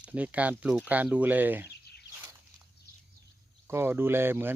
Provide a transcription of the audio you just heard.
ในการปลูกการดูแล ก็ดูแลเหมือน